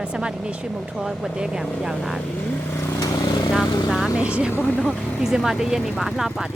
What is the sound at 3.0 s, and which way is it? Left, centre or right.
Vehicle, left.